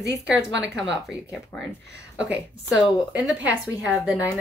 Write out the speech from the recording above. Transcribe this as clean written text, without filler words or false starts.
These cards want to come out for you, Capricorn. Okay, so in the past we have the Nine